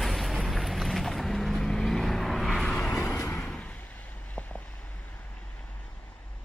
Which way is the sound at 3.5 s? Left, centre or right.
Left.